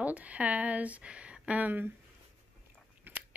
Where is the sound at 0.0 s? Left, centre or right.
Right.